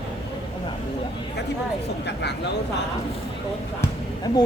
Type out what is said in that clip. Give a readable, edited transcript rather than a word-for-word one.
ต้องหาบูแล้ว ก็ที่ผมส่งจากหลังแล้ว สามโต๊ะสาม งั้นบู